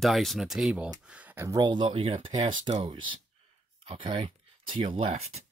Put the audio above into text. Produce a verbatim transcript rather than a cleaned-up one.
Dice on the table and roll those. You're gonna pass those, okay, to your left.